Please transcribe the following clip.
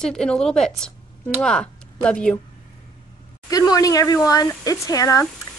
In a little bit. Mwah. Love you. Good morning, everyone. It's Hannah.